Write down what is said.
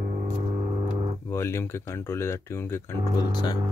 Volume के control, इधर tune के कंट्रोल्स हैं।